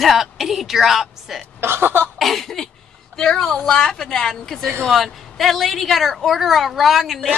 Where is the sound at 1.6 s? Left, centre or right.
Right.